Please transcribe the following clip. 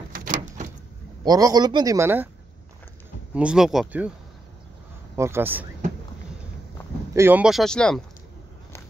Orqa qulupmi deyman, a? Muzlab qolibdi-yu. Orqasi. Yonbosh ochiladimi?